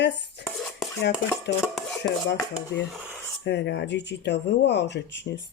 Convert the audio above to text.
Jest. Jakoś to trzeba sobie radzić i to wyłożyć.